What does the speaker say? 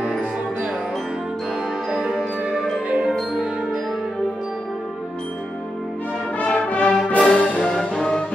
Slow down. 1 and 2 and 3 and 4.